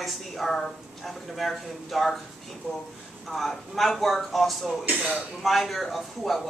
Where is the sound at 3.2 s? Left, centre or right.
Centre.